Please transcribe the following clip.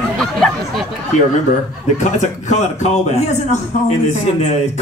If you remember, call that a callback. He has an In the